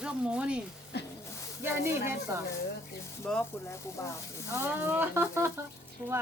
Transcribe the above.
ส้มหมูนี่ ย่านี่เฮ็ดบ่ บอกคุณแล้วกูบ่าว อ๋อ ผู้ว่า